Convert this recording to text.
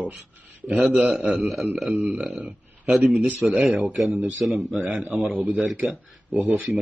هذه بالنسبة للآية، وكان النبي صلى الله عليه وسلم يعني أمره بذلك وهو في.